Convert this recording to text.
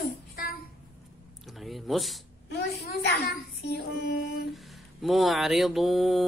Mustahzi'un. Mu'ridun.